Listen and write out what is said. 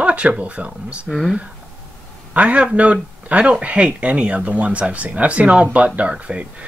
Watchable films. Mm-hmm. I don't hate any of the ones I've seen. I've seen all but Dark Fate.